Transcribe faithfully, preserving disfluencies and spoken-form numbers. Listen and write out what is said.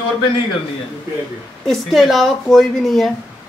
और पे नहीं करनी है। इसके अलावा कोई भी नहीं है।